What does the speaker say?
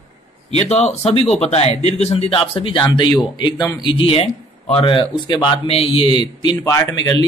ये तो सभी को पता है, दीर्घ संधि तो आप सभी जानते ही हो, एकदम इजी है। और उसके बाद में ये 3 पार्ट में कर ली।